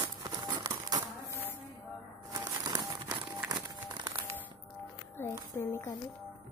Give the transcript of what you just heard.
और इसमें निकाली।